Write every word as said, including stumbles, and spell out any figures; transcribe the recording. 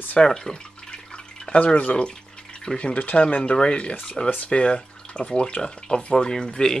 Spherical. As a result, we can determine the radius of a sphere of water of volume V.